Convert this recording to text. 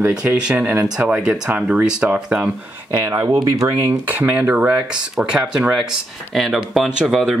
Vacation and until I get time to restock them. And I will be bringing Commander Rex or Captain Rex and a bunch of other